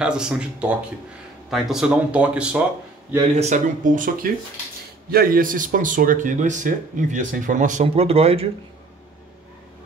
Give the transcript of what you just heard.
Casa são de toque. Tá? Então você dá um toque só e aí ele recebe um pulso aqui. E aí esse expansor aqui do EC envia essa informação para o Odroid.